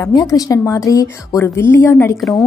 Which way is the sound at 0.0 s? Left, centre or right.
Centre.